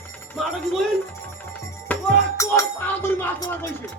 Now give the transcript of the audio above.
মাটা কি কইল? ও তোর পা ধরি মাছ ধরা কইছে।